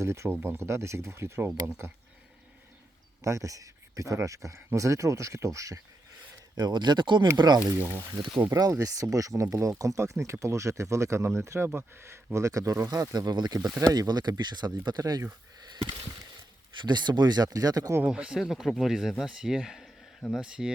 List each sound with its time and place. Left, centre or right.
0.0 s speech: right
3.2 s speech: right
6.6 s speech: right
7.8 s speech: right
8.8 s speech: right
13.1 s speech: right
13.7 s speech: right
15.6 s a sound: right
16.8 s speech: right
18.0 s speech: centre
18.3 s speech: centre